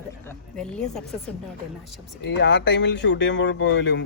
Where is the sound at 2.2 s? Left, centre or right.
Left.